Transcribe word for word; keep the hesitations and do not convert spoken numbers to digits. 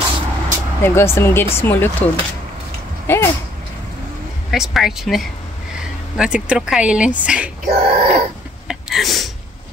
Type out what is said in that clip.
O negócio da mangueira se molhou todo. É. Faz parte, né? Agora tem que trocar ele antes de sair.